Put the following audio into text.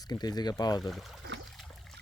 কিন্তু এই জায়গায় পাওয়া যাবে।